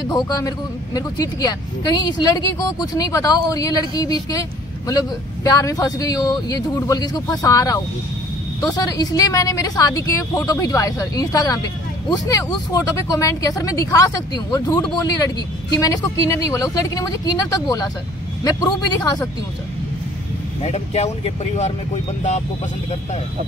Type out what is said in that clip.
धोखा मेरे को चीट किया, कहीं इस लड़की को कुछ नहीं पता हो और ये लड़की भी इसके मतलब प्यार में फंस गई हो, ये झूठ बोल के इसको फंसा रहा हो। तो सर इसलिए मैंने मेरे शादी के फोटो भिजवाए सर इंस्टाग्राम पे, उसने उस फोटो पे कमेंट किया सर, मैं दिखा सकती हूँ, वो झूठ बोल रही लड़की कि मैंने इसको किन्नर नहीं बोला, उस लड़की ने मुझे किन्नर तक बोला सर, मैं प्रूफ भी दिखा सकती हूँ सर। मैडम क्या उनके परिवार में कोई बंदा आपको पसंद करता है?